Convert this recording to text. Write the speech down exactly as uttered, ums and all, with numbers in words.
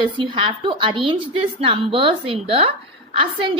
You have to arrange these numbers in the ascending.